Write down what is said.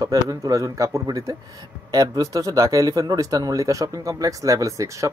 শপে আসবেন, চলে আসবেন কাপড় বিডিতে। অ্যাড্রেসটা হচ্ছে Dhaka Elephant Road, Eastern Mallika shopping complex, level 6, shop।